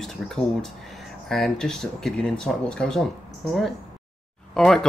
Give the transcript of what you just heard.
To record and just sort of give you an insight of what goes on. Alright guys.